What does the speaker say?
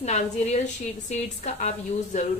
नाइजीरियल seeds का आप use जरूर।